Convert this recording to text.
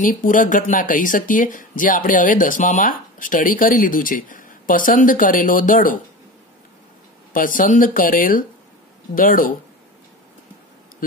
પૂરક ઘટના કહી શકીએ, જે આપણે હવે દસમામાં સ્ટડી કરી લીધું છે. પસંદ કરેલો દડો, પસંદ કરેલ દડો.